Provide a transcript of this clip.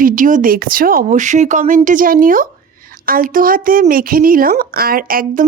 Video দেখছো অবশ্যই কমেন্টে জানিও। আলতো হাতে মেখে নিলাম আর একদম।